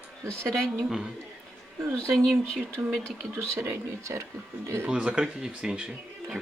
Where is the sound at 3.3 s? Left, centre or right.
Right.